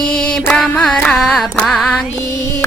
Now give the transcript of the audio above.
ભ્રમરા ભાંગી.